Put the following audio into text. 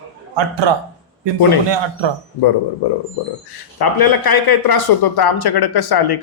18, Pimpri Pune. Pune 18. बरोबर. तर आपल्याला काय काय त्रास होत होता? आमच्याकडे कसं आले?